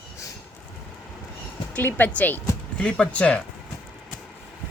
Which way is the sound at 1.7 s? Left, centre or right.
Left.